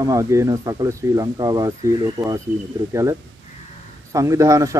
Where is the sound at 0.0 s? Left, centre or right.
Centre.